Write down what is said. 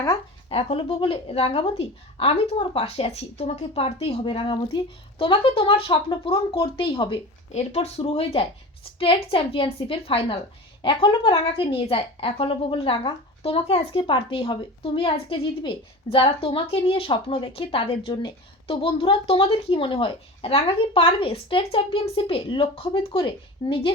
রাঙা। একলব্য বলে, রাঙামতি, আমি তোমার পাশে আছি, তোমাকে পারতেই হবে রাঙামতি, তোমাকে তোমার স্বপ্ন পূরণ করতেই হবে। এরপর শুরু হয়ে যায় স্টেট চ্যাম্পিয়নশিপের ফাইনাল। একলব্য রাঙাকে নিয়ে যায়। একলব্য বলে, রাঙা, তোমাকে আজকে পারতেই হবে, তুমি আজকে জিতবে যারা তোমাকে নিয়ে স্বপ্ন দেখে তাদের জন্যে। তো বন্ধুরা, তোমাদের কি মনে হয়, রাঙা কি পারবে স্টেট চ্যাম্পিয়নশিপে লক্ষ্যভেদ করে নিজের